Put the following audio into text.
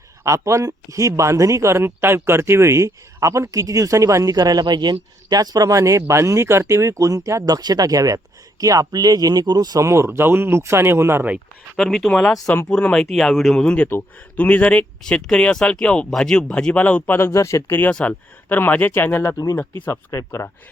आपण ही बांधणी करतेवेळी आपण किती दिवसांनी बांधणी करायला पाहिजे, त्याचप्रमाणे बांधणी करतेवेळी कोणत्या दक्षता घ्याव्यात की आपले जेणेकरून समोर जाऊन नुकसानी होणार नाहीत, तर मी तुम्हाला संपूर्ण माहिती या व्हिडिओमधून देतो. तुम्ही जर एक शेतकरी असाल किंवा भाजीपाला उत्पादक जर शेतकरी असाल तर माझ्या चॅनलला तुम्ही नक्की सबस्क्राईब करा.